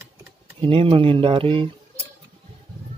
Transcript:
Ini menghindari.